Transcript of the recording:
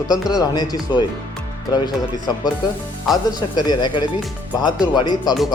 स्वतंत्र राहण्याची सोय. प्रवेशासाठी संपर्क: आदर्श करिअर अकॅडमी, बहादूरवाडी, तालुका.